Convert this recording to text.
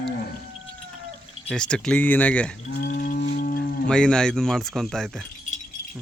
ಎಷ್ಟು ಕ್ಲೀನಾಗೆ ಮೈನ ಇದು ಮಾಡಿಸ್ಕೊತ ಐತೆ.